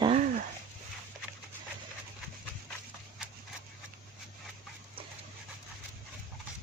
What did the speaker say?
จ้า